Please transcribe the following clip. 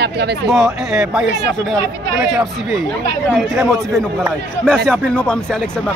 Bon, pa gen sitiyasyon, men n ap siveye. Nou trè motive, nou pran lari. Mèsi anpil, non pa m se Alexandre.